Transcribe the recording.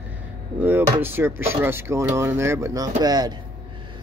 A little bit of surface rust going on in there, but not bad.